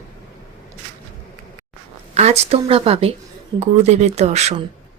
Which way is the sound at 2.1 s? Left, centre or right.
Right.